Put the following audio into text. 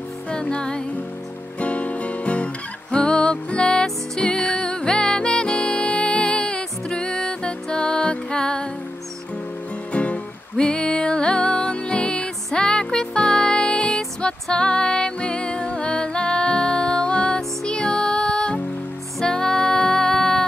The night, hopeless to reminisce through the dark hours. We'll only sacrifice what time will allow us. Your